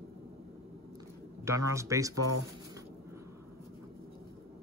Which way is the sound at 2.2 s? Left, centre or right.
Right.